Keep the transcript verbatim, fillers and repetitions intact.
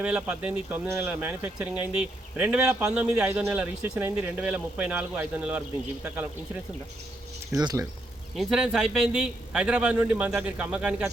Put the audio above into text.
వేల పద్దెనిమిది తొమ్మిది నెలల మ్యానుఫ్యాక్చరింగ్ అయింది. రెండు వేల పంతొమ్మిది ఐదో నెల రిజిస్ట్రేషన్ అయింది. రెండు వేల ముప్పై నాలుగు ఐదో నెలల వరకు దీని జీవితకాలం. ఇన్సూరెన్స్ ఉందా? ఇన్సూరెన్స్ లేదు. ఇన్సూరెన్స్ అయిపోయింది. హైదరాబాద్ నుండి మన దగ్గరికి అమ్మకానికి.